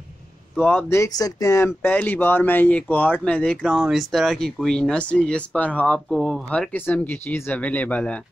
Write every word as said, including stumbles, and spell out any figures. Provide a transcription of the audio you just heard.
तो आप देख सकते हैं, पहली बार मैं ये कोहाट में देख रहा हूँ इस तरह की कोई नर्सरी जिस पर आपको हर किस्म की चीज़ अवेलेबल है।